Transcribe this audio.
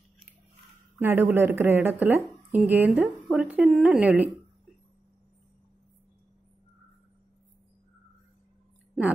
நடுவில் இருக்கிற இடத்துல இங்கேருந்து ஒரு சின்ன நெளி.